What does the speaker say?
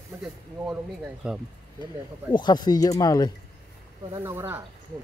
มันจะงอลงนี่ไง ครับ เสียบแนวเข้าไป โอ้คัสซีเยอะมากเลย ตอนนั้นนาวาร่านู่น